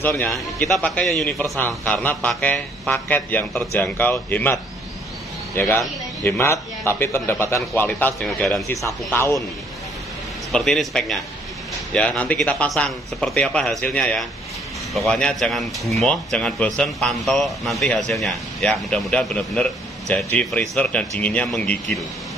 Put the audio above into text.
Sensornya kita pakai yang universal karena pakai paket yang terjangkau, hemat, ya kan? Hemat tapi mendapatkan kualitas dengan garansi 1 tahun. Seperti ini speknya. Ya, nanti kita pasang seperti apa hasilnya ya. Pokoknya jangan gumoh, jangan bosen, pantau nanti hasilnya. Ya, mudah-mudahan benar-benar jadi freezer dan dinginnya menggigil.